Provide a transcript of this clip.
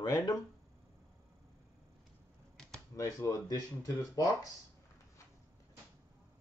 Random. Nice little addition to this box.